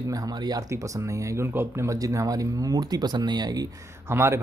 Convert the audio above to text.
में हमारी आरती पसंद नहीं आएगी, उनको अपने मस्जिद में हमारी मूर्ति पसंद नहीं आएगी, हमारे।